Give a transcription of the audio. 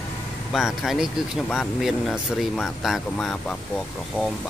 បាទថ្ងៃនេះគឺខ្ញុំបាទមានសេរីម៉ាតាកម៉ាបាទពណ៌ក្រហម។